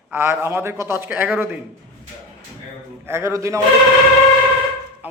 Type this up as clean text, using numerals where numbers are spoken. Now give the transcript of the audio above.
আর আমাদের কত আজকে 11 দিন, 11 দিন আমাদের।